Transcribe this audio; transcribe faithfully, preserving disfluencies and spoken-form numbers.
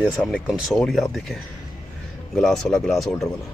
ये सामने कंसोल ही आप देखें, ग्लास वाला, ग्लास होल्डर वाला।